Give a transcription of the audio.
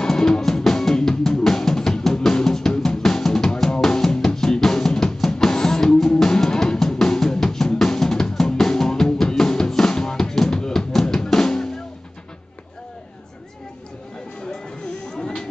While she's got the right secret little scrims, I go back over she goes eat. Soon will get you. Move on over, you get smacked in the head.